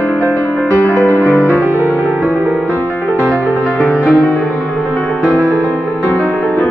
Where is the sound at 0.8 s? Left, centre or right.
Left.